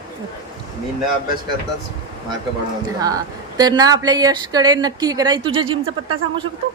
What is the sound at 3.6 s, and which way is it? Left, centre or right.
A woman's voice, centre.